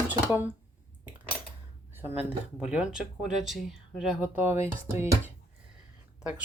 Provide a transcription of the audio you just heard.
Ось у мене бульйончик курячий вже готовий стоїть. Так.